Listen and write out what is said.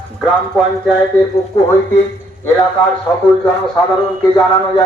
গ্রাম পঞ্চায়েতের পক্ষ হইতে এলাকার সকল জনসাধারণকে জানানো।